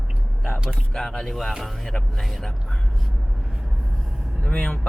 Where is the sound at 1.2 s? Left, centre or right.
Centre.